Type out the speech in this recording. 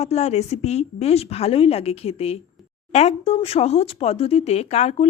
পাতলা রেসিপি বেশ ভালোই লাগে খেতে। একদম সহজ পদ্ধতিতে কারকোল।